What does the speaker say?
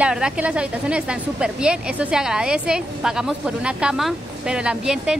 La verdad que las habitaciones están súper bien, eso se agradece, pagamos por una cama, pero el ambiente.